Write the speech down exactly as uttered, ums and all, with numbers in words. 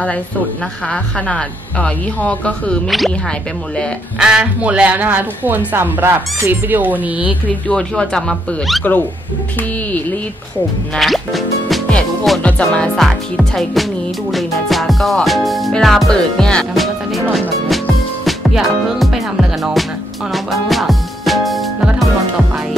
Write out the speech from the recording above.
อะไรสุดนะคะขนาดเอ่อยี่ห้อก็คือไม่มีหายไปหมดแล้วอ่ะหมดแล้วนะคะทุกคนสำหรับคลิปวิดีโอนี้คลิปวิดีโอที่เราจะมาเปิดกรุที่รีดผมนะ เนี่ยทุกคนเราจะมาสาธิตใช้เครื่องนี้ดูเลยนะจ๊ะก็เวลาเปิดเนี่ยมันก็จะได้รอนแบบนี้ อย่าเพิ่งไปทำอะไรกับน้องนะเอาน้องไปข้างหลัง แล้วก็ทำรอนต่อไป